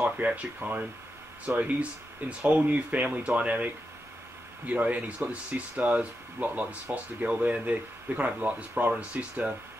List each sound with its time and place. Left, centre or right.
0.0 s speech: centre